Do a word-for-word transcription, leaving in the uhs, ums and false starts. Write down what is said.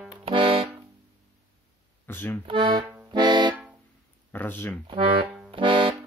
Сжим. Разжим.